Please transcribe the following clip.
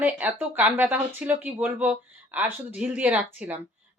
এত কান ব্যথা হচ্ছিল কি বলবো, আর শুধু ঢিল দিয়ে রাখছিলাম।